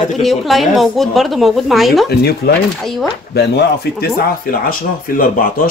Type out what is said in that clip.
النيو كلاين موجود برده، موجود معانا. النيو كلاين أيوه بانواعه، في التسعة، في العشرة، في ال14.